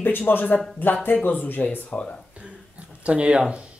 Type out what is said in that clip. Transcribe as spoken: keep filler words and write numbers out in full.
Być może za, dlatego Zuzia jest chora. To nie ja.